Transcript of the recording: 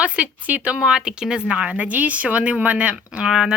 Ці томатики, не знаю. Надіюсь, що вони в мене на